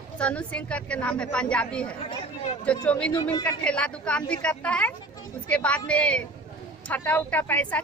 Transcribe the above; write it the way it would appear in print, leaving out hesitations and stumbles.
सनू सिंह करके नाम है, पंजाबी है, जो चौमिन उमिन का ठेला दुकान भी करता है। उसके बाद में फटा उटा पैसा।